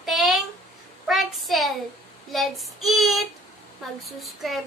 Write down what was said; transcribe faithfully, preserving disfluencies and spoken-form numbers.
Ating pretzel. Let's eat! Mag-subscribe.